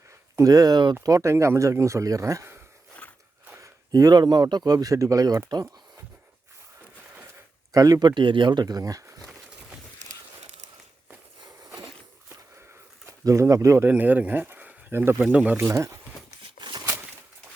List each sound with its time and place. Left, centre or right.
0.4 s speech: right
1.0 s speech: right
3.6 s speech: right
7.7 s speech: right
11.3 s walk: right
13.1 s speech: right
13.8 s speech: right
15.2 s speech: right
15.5 s speech: right